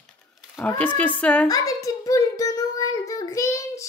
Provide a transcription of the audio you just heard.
Alors, qu'est-ce que c'est? Ah, des petites boules de Noël de Grinch.